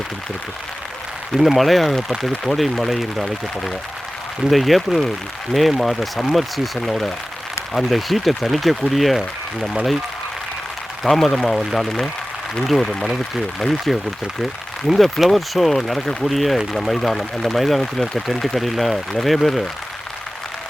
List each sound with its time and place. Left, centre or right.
1.4 s speech: centre
11.0 s speech: centre